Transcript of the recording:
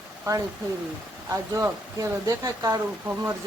પાણી ફેરવી. આ જો કેરો દેખાય કાળું ભમર.